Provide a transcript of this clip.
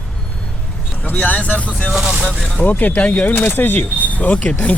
कभी आए सर तो सेवा का अवसर देना। Okay, thank you. I will message you. Okay, thank.